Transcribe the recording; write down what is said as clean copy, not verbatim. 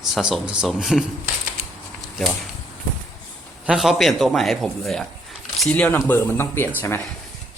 สะสมสะสม เดี๋ยว ถ้าเขาเปลี่ยนตัวใหม่ให้ผมเลยอะ serial number มันต้องเปลี่ยนใช่ไหม